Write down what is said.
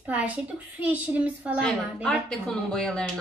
Sipariş ettik. Su yeşilimiz falan var. Art Deco'nun boyalarını